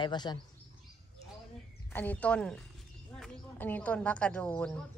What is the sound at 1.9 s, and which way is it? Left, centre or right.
Speech, centre.